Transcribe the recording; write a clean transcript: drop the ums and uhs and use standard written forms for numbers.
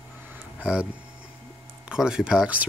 Had quite a few packs.